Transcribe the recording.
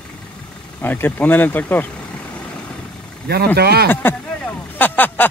Hay que ponerle el tractor. Ya no te va.